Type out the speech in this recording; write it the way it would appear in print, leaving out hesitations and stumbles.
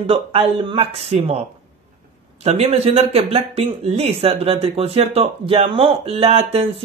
Al máximo. También mencionar que Blackpink Lisa durante el concierto llamó la atención.